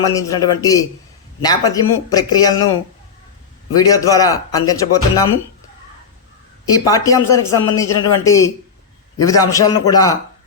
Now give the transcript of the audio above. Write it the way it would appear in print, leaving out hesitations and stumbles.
సంబంధించినటువంటి నేపథ్యము, ప్రక్రియలను వీడియో ద్వారా అందించబోతున్నాము. ఈ పాఠ్యాంశానికి సంబంధించినటువంటి వివిధ అంశాలను కూడా.